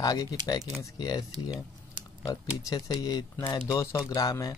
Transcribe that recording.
आगे की पैकिंग इसकी ऐसी है और पीछे से ये इतना है, 200 ग्राम है।